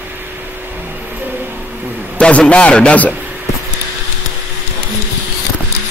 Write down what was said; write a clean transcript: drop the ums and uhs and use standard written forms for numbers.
Doesn't matter, does it?